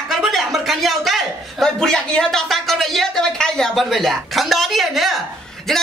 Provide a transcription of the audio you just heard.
करबो ने हमर कनिया होतै तो बुढ़िया के इहे दशा करबै, इहे देबै खाइ ले बनबै ले, खानदानी है ने। जेना।